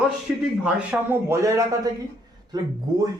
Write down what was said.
Hydrostatic ভারসাম্য বজায় রাখাটা কি? তাহলে।